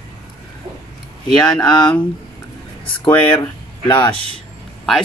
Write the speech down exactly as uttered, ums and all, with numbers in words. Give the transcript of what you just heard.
Yan ang square flush. Ayos.